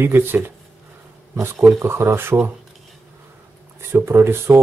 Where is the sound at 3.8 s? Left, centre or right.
Right.